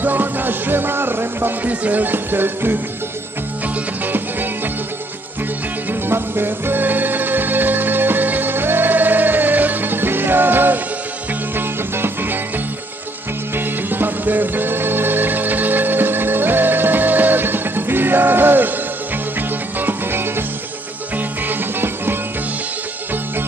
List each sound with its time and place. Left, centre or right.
0.0 s music: right
1.7 s music: right
5.9 s music: right
19.8 s music: right